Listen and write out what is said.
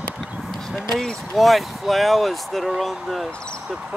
And these white flowers that are on the